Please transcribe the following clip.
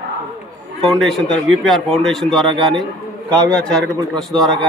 Foundation, VPR foundation ద్వారా కానీ, Kavya charitable trust ద్వారా కానీ.